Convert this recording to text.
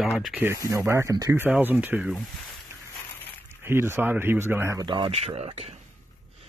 Dodge Kick. You know, back in 2002, he decided he was going to have a Dodge truck.